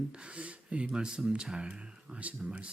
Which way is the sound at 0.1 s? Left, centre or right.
Centre.